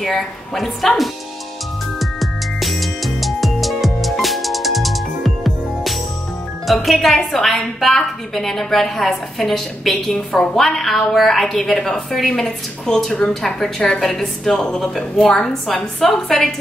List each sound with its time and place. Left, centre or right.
0.0 s speech: centre
2.0 s music: centre
6.7 s a woman's voice: centre; by 13.4 s left
13.6 s a woman's voice: centre